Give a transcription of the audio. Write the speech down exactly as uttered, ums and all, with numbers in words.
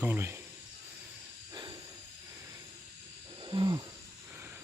Lui.